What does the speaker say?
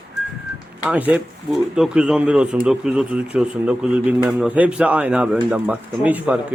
Ama işte hep bu 911 olsun, 933 olsun, 900 bilmem ne olsun. Hepsi aynı abi, önden baktım. Hiç farkı.